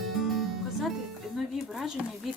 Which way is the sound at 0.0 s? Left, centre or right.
Centre.